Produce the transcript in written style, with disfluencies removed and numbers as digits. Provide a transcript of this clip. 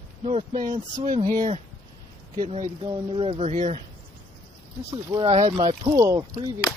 Northman Swim here, getting ready to go in the river here. This is where I had my pool previous.